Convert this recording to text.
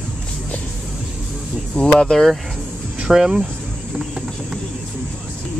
Leather trim.